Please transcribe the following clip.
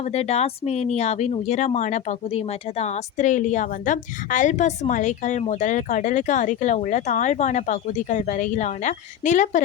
டாஸ்மேனியாவின் உயரமான பகுதி மற்றது ஆஸ்திரேலியா வந்து அல்பஸ் மலைகள் முதல் கடலுக்கு அருகில் உள்ள தாழ்வான பகுதிகள் வரையிலான நிலப்பரப்பு.